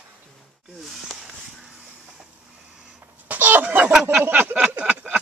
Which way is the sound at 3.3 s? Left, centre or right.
Right.